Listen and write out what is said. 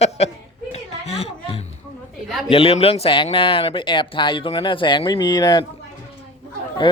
อย่าลืมเรื่องแสงนะไปแอบถ่ายอยู่ตรงนั้นนะแสงไม่มีนะ